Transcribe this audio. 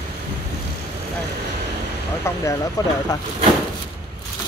Đây, lỗi không đề, lỗi có đề thôi.